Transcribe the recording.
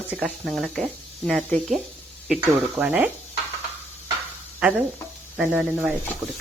കുറച്ച് കഷ്ണങ്ങളൊക്കെ ഇതിനകത്തേക്ക് ഇട്ട് കൊടുക്കുവാണേ. അതും നല്ലപോലെ ഒന്ന് വഴറ്റി കൊടുക്കുക.